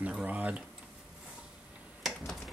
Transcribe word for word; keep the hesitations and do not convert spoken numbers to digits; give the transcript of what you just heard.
The rod.